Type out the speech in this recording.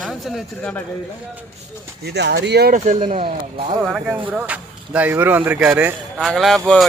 வச்சிருக்காண்டா கையில. இது அரியோட செல்லுண்ணா. வணக்கம் ப்ரோ. இந்த இவரும் வந்திருக்காரு. நாங்களாம் இப்போ.